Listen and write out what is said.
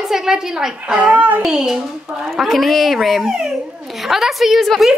I'm so glad you like them. I can hear him. Oh, that's for you as well.